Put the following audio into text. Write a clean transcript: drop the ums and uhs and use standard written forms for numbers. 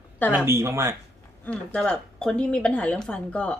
แต่แบบ มันดีมาก แต่แบบคนที่มีปัญหาเรื่องฟันก็